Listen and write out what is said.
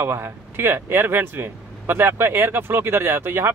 हुआ है, ठीक है, एयर वेंट्स में, मतलब आपका एयर का फ्लो किधर जाए। तो यहाँ।